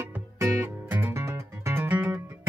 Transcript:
(no speech)